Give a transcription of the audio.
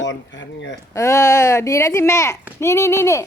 อนแพนไง เออ ดีนะที่แม่ นี่นี่นี่นี่